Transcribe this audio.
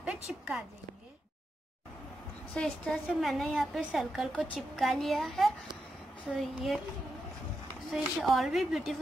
पे चिपका देंगे। सो इस तरह से मैंने यहाँ पे सर्कल को चिपका लिया है। सो इसे और भी ब्यूटीफुल।